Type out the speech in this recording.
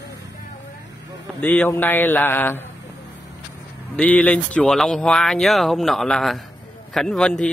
Đi hôm nay là đi lên chùa Long Hoa nhá. Hôm nọ là Khánh Vân thi.